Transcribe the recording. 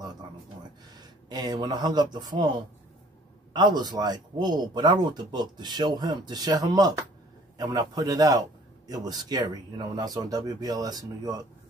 Love Donald Goines. And when I hung up the phone, I was like, whoa, but I wrote the book to show him, to shut him up. And when I put it out, it was scary. You know, when I was on WBLS in New York,